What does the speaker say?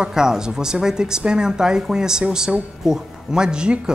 a caso. Você vai ter que experimentar e conhecer o seu corpo. Uma dica